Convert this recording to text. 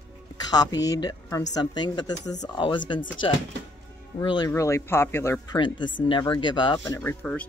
copied from something, but this has always been such a really, really popular print, this Never Give Up, and it refers